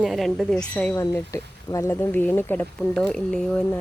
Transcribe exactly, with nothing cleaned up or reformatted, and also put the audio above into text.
ഞാൻ രണ്ട് ദിവസമായി വന്നിട്ട് വല്ലതും വീണ് കിടപ്പുണ്ടോ ഇല്ലയോ എന്ന്.